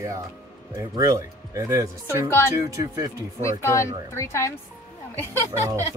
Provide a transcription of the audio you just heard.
Yeah, it really, it is. It's so $2.50 for a kilogram. We've gone 3 times. Well,